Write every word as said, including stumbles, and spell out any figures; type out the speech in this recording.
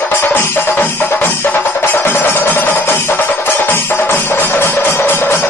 (no speech)